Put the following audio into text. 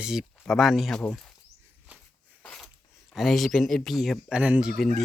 สิประมาณนี้ครับผม อันนี้จะเป็น SP ครับ อันนั้นจะเป็น D.